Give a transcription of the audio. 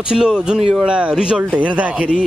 पछिल्लो जुन यो एउटा रिजल्ट हेर्दाखेरि।